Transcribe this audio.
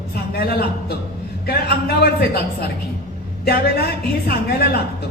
सांगायला लागतं, कारण अंगावरच येतात सारखी, त्यावेळेला हे सांगायला लागतं.